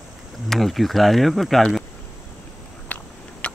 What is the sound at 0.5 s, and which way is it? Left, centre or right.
Speech, centre.